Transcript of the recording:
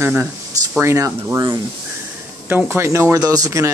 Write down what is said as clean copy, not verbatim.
Kind of spraying out in the room. Don't quite know where those are going to